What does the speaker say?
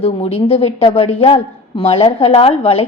முடிந்துவிட்டபடியால் மலர்களால்.